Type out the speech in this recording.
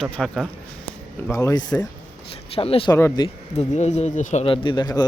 ফাঁকা, ভালো হয়েছে। সামনে সরওয়ার্দী, যদি ওই যে সরওয়ার্দী দেখা যাচ্ছে।